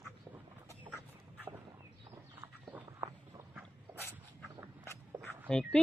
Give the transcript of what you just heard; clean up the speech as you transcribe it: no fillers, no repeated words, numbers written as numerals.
Ito.